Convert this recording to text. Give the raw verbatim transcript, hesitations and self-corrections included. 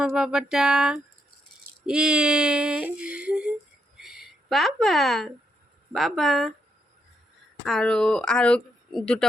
বাবাটা এ বাবা বাবা। আরও আরও দুটো।